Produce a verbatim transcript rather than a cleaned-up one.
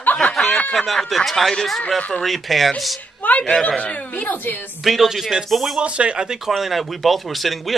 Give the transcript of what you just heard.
You can't come out with the tightest referee pants Why ever. Beetlejuice? Beetlejuice. Beetlejuice pants. But we will say, I think Carly and I, we both were sitting. We